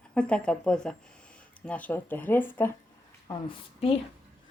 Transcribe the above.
Ось така поза нашого тигриска. Он спи.